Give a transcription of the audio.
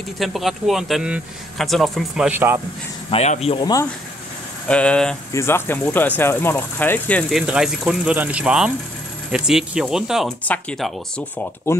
Die Temperatur und dann kannst du noch 5-mal starten. Naja, wie auch immer. Wie gesagt, der Motor ist ja immer noch kalt hier. In den 3 Sekunden wird er nicht warm. Jetzt sehe ich hier runter und zack geht er aus. Sofort.